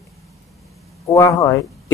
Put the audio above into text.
কোৱা হয়।